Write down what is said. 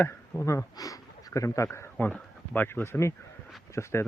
Воно, скажімо так, вон, бачили самі частину.